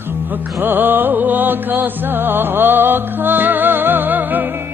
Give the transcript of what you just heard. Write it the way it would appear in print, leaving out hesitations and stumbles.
赤赤さ赤。